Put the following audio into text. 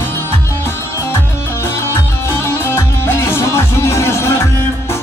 Belê şabaş û diyarî ji terefê.